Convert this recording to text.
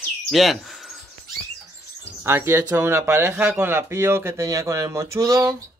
Bien. Aquí he hecho una pareja con la pío que tenía con el mochudo.